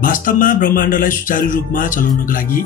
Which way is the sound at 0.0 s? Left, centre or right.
Left.